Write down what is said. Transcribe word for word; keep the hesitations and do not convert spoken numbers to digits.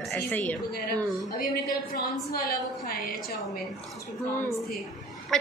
ऐसा ही है। वगैरह। अभी हमने कल प्रॉन्स वाला वो खाए हैं चाउमीन, उसमें प्रॉन्स थे।